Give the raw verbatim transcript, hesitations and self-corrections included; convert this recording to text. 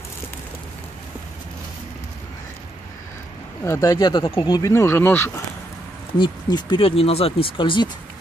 Дойдя до такой глубины, уже нож ни, ни вперед, ни назад не скользит.